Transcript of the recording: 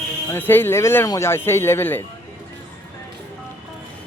মানে সেই লেভেলের মজা হয়, সেই লেভেলের।